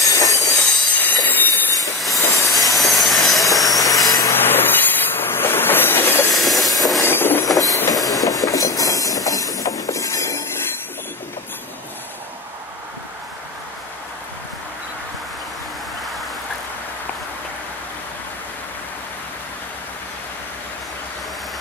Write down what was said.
(no speech)